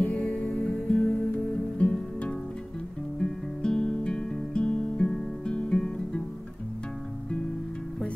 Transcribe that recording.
You.